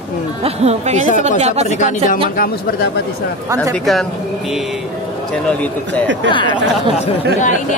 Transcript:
Pengennya seperti apa sih konsepnya? Pernikahan idaman kamu seperti apa, Tisa? Nantikan di channel YouTube saya. Ya, ini.